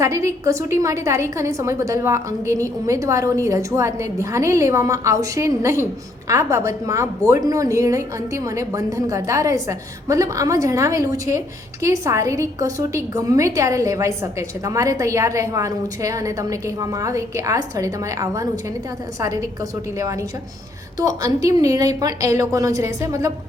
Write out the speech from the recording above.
શારીરિક કસોટી માટે તારીખ અને સમય બદલવા અંગેની ઉમેદવારોની રજૂઆતને ધ્યાને લેવામાં આવશે નહીં. આ બાબતમાં બોર્ડનો નિર્ણય અંતિમ અને બંધનકર્તા રહેશે. મતલબ આમાં જણાવેલું છે કે શારીરિક કસોટી ગમે ત્યારે લેવાઈ શકે છે, તમારે તૈયાર રહેવાનું છે અને તમને કહેવામાં આવે કે આ સ્થળે તમારે આવવાનું છે અને ત્યાં શારીરિક કસોટી લેવાની છે, તો અંતિમ નિર્ણય પણ એ લોકોનો જ રહેશે. મતલબ.